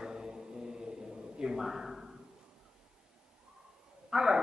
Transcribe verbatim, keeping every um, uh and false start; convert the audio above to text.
e, e umana. Alla